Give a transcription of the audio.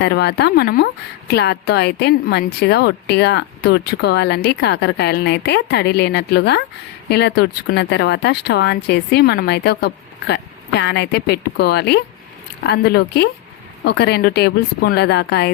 తర్వాత మనము క్లాత్తో అయితే మంచిగా ఒట్టిగా తుడుచుకోవాలండి. కాకరకాయలను అయితే తడి లేనట్లుగా ఇలా తుడుచుకున్న తర్వాత స్టవ్ ఆన్ చేసి మనమైతే ఒక ప్యాన్ అయితే పెట్టుకోవాలి. అందులోకి ఒక 2 టేబుల్ స్పూన్ల దాకా.